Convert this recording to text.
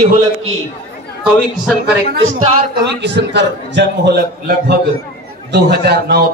होलक की कवि किशन कर एक स्टार कवि किशन कर जन्म होलक लगभग 2009।